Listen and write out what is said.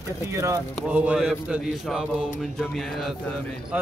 كثيرة. وهو يفتدي شعبه من جميع آثامه.